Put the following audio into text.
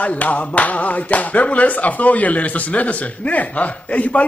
Καλαμάκια. Δεν μου λες, αυτό η Ελένη το συνέθεσε; Ναι, έχει πάλι.